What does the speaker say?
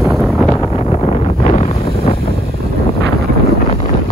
(no speech)